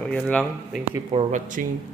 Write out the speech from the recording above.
So yan lang. Thank you for watching.